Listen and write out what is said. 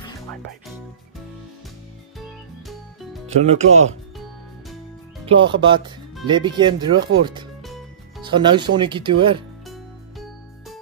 My baby. So nou klaar. Klaar gebad. Lê bietjie en droog word. Ons gaan nou sonnetjie toe, hoor.